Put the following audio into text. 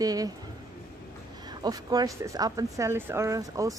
Of course, this Appenzell is also